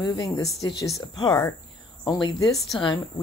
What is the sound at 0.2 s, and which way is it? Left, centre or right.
Speech, centre.